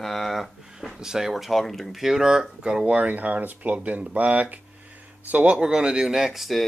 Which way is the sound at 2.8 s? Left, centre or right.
Right.